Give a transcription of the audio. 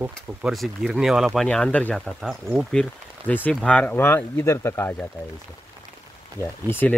ऊपर से गिरने वाला पानी अंदर जाता था, वो फिर जैसे बाहर वहाँ इधर तक आ जाता है इसे या इसीलिए।